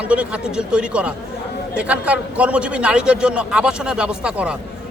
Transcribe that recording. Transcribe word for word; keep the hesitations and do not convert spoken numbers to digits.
নান্দনিক হাতিরঝিল তৈরি করা, এখানকার কর্মজীবী নারীদের জন্য আবাসনের ব্যবস্থা করা।